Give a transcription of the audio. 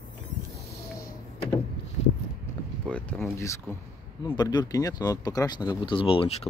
По этому диску. Ну, бордюрки нет, но вот покрашено как будто с баллончика.